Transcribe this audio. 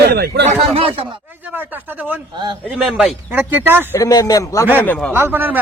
এই যে ভাই টাসটা দেখুন। এই যে ম্যাম ভাই। এটা কি টাস? এটা ম্যাম, ম্যাম, লাল পানের ম্যাম, হ্যাঁ। লাল পানের।